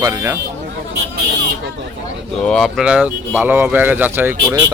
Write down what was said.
পারি না। তো আপনারা ভালোভাবে আগে যাচাই করে।